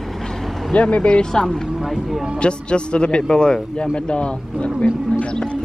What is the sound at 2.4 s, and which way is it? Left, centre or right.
Speech, left.